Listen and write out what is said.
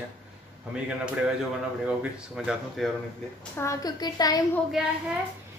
हमें ही करना पड़ेगा जो करना पड़ेगा। ओके, सो मैं जाता हूँ तैयार होने के लिए। हाँ, क्योंकि टाइम हो गया है।